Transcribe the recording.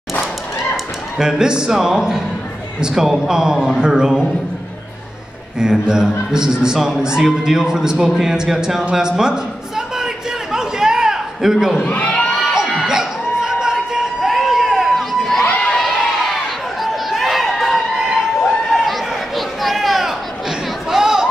And this song is called On Her Own. And this is the song that sealed the deal for the Spokane's Got Talent last month. Somebody tell him, oh yeah! Here we go. Oh yeah! Somebody tell him, hell yeah! Yeah!